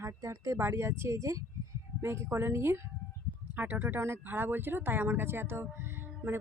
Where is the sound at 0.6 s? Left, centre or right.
Right.